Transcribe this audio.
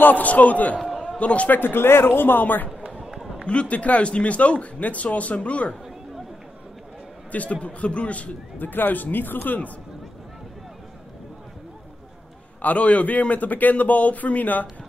Lat geschoten. Dan nog spectaculaire omhaal, maar Luc de Kruis die mist ook. Net zoals zijn broer. Het is de gebroeders de Kruis niet gegund. Arroyo weer met de bekende bal op Fermina.